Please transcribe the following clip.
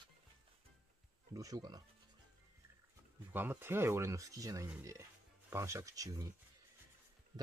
どうしようかな。僕あんま手が汚れるの好きじゃないんで、晩酌中に。